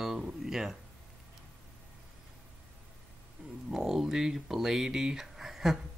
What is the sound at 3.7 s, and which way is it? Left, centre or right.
Speech, centre.